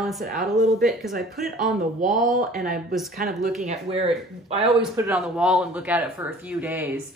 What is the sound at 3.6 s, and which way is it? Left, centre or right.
Speech, right.